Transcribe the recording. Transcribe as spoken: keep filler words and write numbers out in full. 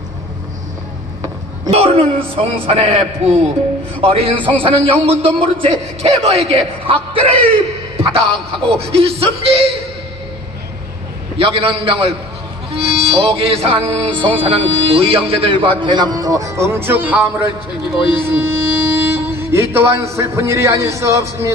모르는 송산의 부 어린 송산은 영문도 모른 채 계모에게 학대를 받아가고 있습니다. 여기는 명을 속이 상한 송산은 의형제들과 대낮부터 음주 가무를 즐기고 있습니다. 이 또한 슬픈 일이 아닐 수 없습니다.